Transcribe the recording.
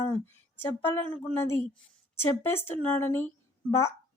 చెప్పాలనుకున్నది చెప్పేస్తున్నాడని.